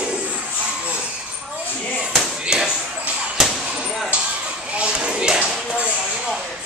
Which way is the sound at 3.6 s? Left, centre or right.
Centre.